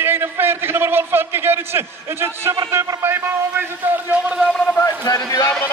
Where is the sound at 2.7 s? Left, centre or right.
Right.